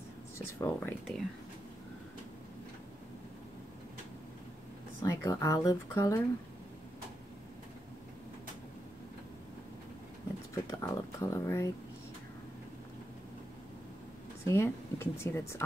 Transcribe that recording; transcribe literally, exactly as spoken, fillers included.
Let's just roll right there. It's like an olive color. Let's put the olive color right. See it? You can see that's